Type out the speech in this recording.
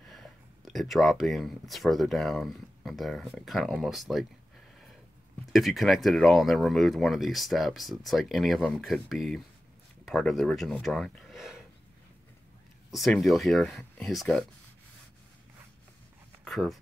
It dropping, it's further down there. Kind of almost like if you connected it all and then removed one of these steps, it's like any of them could be part of the original drawing. Same deal here. He's got curved